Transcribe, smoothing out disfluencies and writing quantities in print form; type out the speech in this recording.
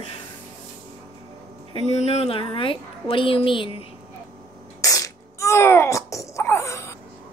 And you know that, right? What do you mean?